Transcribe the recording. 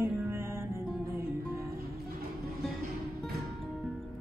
Ran and they ran.